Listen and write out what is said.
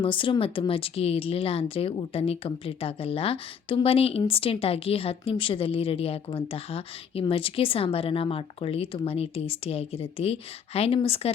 ಮೊಸರು ಮತ್ತು ಮಜ್ಜಿಗೆ ಇರಲಿಲ್ಲ ಅಂದರೆ ಊಟನೇ ಕಂಪ್ಲೀಟ್ ಆಗಲ್ಲ. ತುಂಬಾ ಇನ್ಸ್ಟೆಂಟಾಗಿ 10 ನಿಮಿಷದಲ್ಲಿ ರೆಡಿಯಾಗುವಂತಹ ಈ ಮಜ್ಜಿಗೆ ಸಾಂಬಾರನ್ನು ಮಾಡ್ಕೊಳ್ಳಿ, ತುಂಬಾ ಟೇಸ್ಟಿಯಾಗಿರುತ್ತೆ. ಹಾಯ್, ನಮಸ್ಕಾರ.